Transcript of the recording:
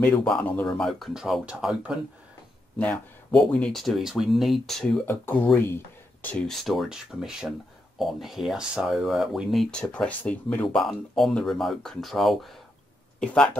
Middle button on the remote control to open. Now what we need to do is we need to agree to storage permission on here, so we need to press the middle button on the remote control. If that